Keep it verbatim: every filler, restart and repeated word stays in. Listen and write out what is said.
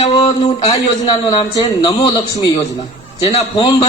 આ યોજનાનું નામ છે નમો લક્ષ્મી યોજના, જેના ફોર્મ.